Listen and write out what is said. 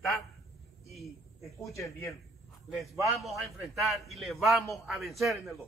Y escuchen bien, les vamos a enfrentar y les vamos a vencer en el